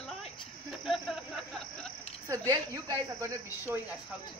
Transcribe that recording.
So then you guys are going to be showing us how to